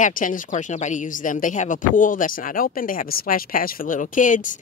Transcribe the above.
They have tennis courts, nobody uses them. They have a pool that's not open. They have a splash pad for little kids.